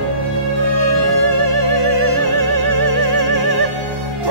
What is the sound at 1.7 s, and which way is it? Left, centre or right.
Music, right.